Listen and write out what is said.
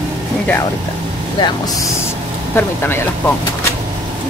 Ya, ahorita. Veamos. Permítame, yo las pongo.